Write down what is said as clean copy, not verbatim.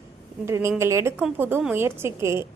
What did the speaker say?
இன்று நீங்கள் எடுக்கும் புது முயற்சிக்கு